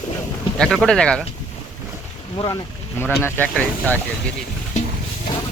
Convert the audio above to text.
Tractor कुठे आहे काका? मुराने. मुराना ट्रॅक्टर आहे, 601 गेली.